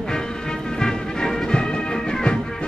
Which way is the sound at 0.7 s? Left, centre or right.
Centre.